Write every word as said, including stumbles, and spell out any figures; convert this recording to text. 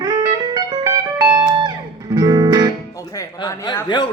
โอเค ประมาณนี้ครับ เดี๋ยว